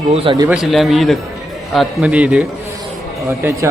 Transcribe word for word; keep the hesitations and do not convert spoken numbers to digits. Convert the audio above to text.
भाऊसाठी बसले आम्ही इथं आतमध्ये इथे अं, त्याच्या.